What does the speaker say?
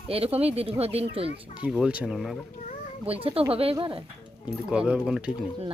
এরকমই দীর্ঘদিন চলছে। কি বলছেন ওনারা? বলছে তো হবে এবার। কিন্তু কবে হবে কোনো ঠিক নেই। না।